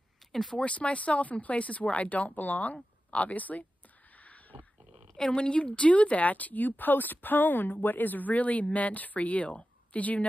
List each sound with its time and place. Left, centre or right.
0.3 s speech: centre
0.6 s speech: left
4.2 s a sound: left
5.1 s speech: centre